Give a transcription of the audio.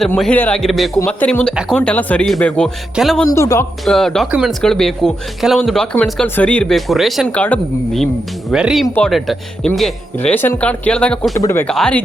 ಮಹಿಳೆಯರಾಗಿರಬೇಕು. ಮತ್ತು ನಿಮ್ಮೊಂದು ಅಕೌಂಟ್ ಎಲ್ಲ ಸರಿ ಇರಬೇಕು. ಕೆಲವೊಂದು ಡಾಕ್ಯುಮೆಂಟ್ಸ್ಗಳು ಬೇಕು, ಕೆಲವೊಂದು ಡಾಕ್ಯುಮೆಂಟ್ಸ್ಗಳು ಸರಿ ಇರಬೇಕು. Ration card very important. ನಿಮಗೆ ರೇಷನ್ ಕಾರ್ಡ್ ಕೇಳಿದಾಗ ಕೊಟ್ಟು ಬಿಡಬೇಕು ಆ ರೀತಿ.